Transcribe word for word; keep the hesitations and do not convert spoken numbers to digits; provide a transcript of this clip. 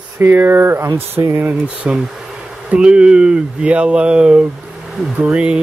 Here I'm seeing some blue, yellow, green.